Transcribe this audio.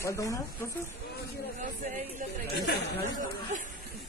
¿Falta uno? ¿Entonces? No sé, ahí lo traigo.